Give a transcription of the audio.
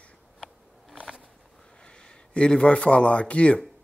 Ele vai falar aqui.